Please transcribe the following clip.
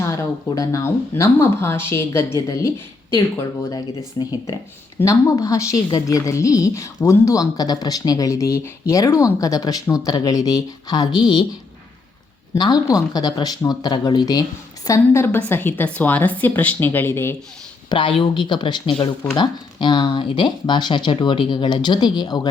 ವಿಚಾರವು ಕೂಡ ನಾವು ನಮ್ಮ ಭಾಷೆ ಗದ್ಯದಲ್ಲಿ ತಿಳ್ಕೊಳ್ಬಹುದಾಗಿದೆ ಸ್ನೇಹಿತರೆ. ನಮ್ಮ ಭಾಷೆ ಗದ್ಯದಲ್ಲಿ 1 ಅಂಕದ ಪ್ರಶ್ನೆಗಳಿದೆ, 2 ಅಂಕದ ಪ್ರಶ್ನೋತ್ತರಗಳಿದೆ, ಹಾಗೆಯೇ 4 ಅಂಕದ ಪ್ರಶ್ನೋತ್ತರಗಳಿದೆ, ಸಂದರ್ಭ ಸಹಿತ ಸ್ವಾರಸ್ಯ ಪ್ರಶ್ನೆಗಳಿದೆ, ಪ್ರಾಯೋಗಿಕ ಪ್ರಶ್ನೆಗಳು ಕೂಡ ಇದೆ. ಭಾಷಾ ಚಟುವಟಿಕೆಗಳ ಜೊತೆಗೆ ಅವುಗಳ.